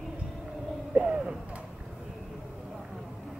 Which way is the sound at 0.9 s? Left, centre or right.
Centre.